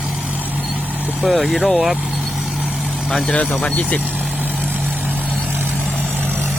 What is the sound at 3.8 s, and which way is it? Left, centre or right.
Speech, left.